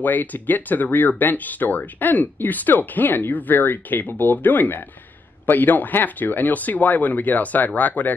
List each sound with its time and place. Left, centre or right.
0.0 s speech: left